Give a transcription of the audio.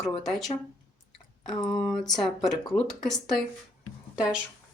Кровотеча. Це перекрут кисти теж.